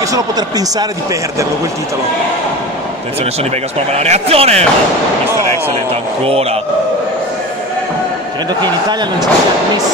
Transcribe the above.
Solo poter pensare di perderlo quel titolo. Attenzione, Sony Vegas prova la reazione. Mr. Excellent ancora. Credo che in Italia non ci sia nessuno.